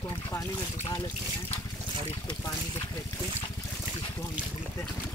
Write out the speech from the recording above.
तो हम पानी में डुबा लेते हैं और इसको पानी को फेंक के इसको हम धुलते हैं।